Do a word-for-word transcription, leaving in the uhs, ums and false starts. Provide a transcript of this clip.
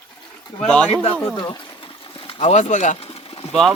तुम्हाला लाईव्ह दाखवतो. आवाज बघा. बाबा.